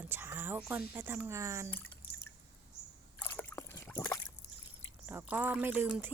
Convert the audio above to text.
เช้าก่อนไปทำงาน เราก็ไม่ลืมที่